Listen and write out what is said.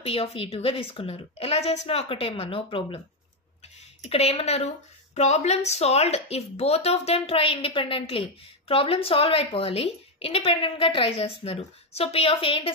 P of ఈ టూగా తీసుకున్నారు. ఎలా చేసినా ఒకటేమ్మా, నో ప్రాబ్లం. ఇక్కడ ఏమన్నారు? Problem solved if both of them try independently. Problem solve అయిపోవాలి, ఇండిపెండెంట్గా ట్రై చేస్తున్నారు. So P of A.